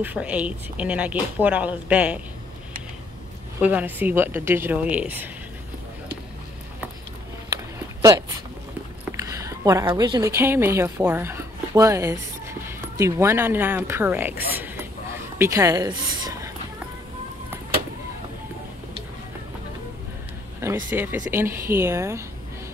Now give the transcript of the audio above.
For 8, and then I get $4 back. We're gonna see what the digital is. But what I originally came in here for was the $1.99 Purex, because let me see if it's in here.